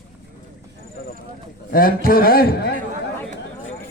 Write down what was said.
And third.